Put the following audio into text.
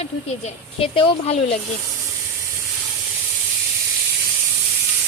ঢুকে যায়, খেতেও ভালো লাগে।